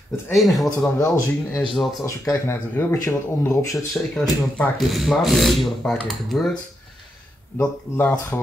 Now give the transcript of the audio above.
Het enige wat we dan wel zien is dat als we kijken naar het rubbertje wat onderop zit, zeker als je hem een paar keer verplaatst, dat zie je wat een paar keer gebeurt, dat laat gewoon.